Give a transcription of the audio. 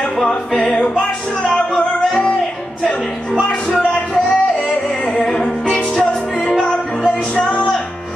Savoir-faire. Why should I worry? Tell me, why should I care? It's just population.